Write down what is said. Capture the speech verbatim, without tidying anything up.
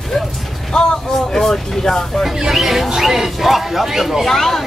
Oh, oh, oh, die da. Ach, ihr habt ja noch. Ja.